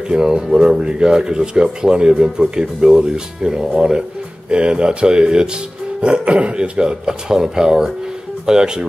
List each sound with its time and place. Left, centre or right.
0.1 s speech: centre